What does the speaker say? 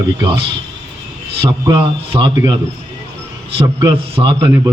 వికాస్. సబ్కా సాత్ కాదు, సబ్కా సాత్ అనే.